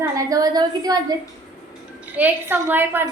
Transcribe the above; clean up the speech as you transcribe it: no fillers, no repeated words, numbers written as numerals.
झाला. जवळजवळ किती वाजले? 1, 1:15.